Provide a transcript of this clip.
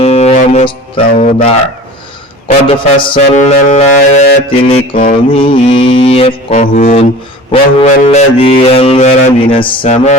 ومستودع قد فصلنا الآيات لقوم يفقهون. وهو الذي أنزل من السماء.